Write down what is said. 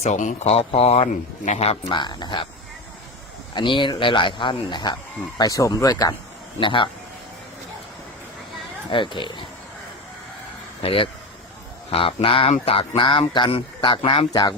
สงค์ขอพรนะครับมานะครับ อันนี้หลาย ๆ ท่านนะครับ ไปชมด้วยกันนะครับ โอเค เขาเรียก หาบน้ำตักน้ำกันตักน้ำจาก